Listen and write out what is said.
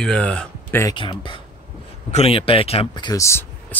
Bear camp. I'm calling it bear camp because it's